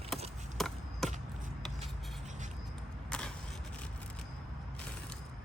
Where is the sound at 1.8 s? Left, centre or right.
Right.